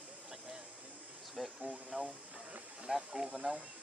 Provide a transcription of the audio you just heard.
ស្បែកគូកណៅណាគូកណៅ។